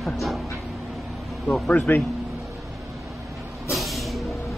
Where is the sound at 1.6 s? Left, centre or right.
Centre.